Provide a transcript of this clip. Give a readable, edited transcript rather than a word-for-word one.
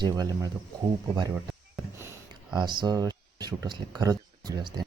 जेवायला मिळतं, खूप भारी वाटतं. असं शूट असले खरंच असते.